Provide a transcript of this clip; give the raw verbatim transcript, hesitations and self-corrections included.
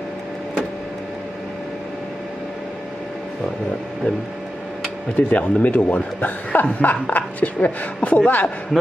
Like that. Then I did that on the middle one. Just, I thought that.